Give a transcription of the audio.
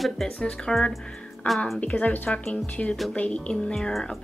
A business card because I was talking to the lady in there.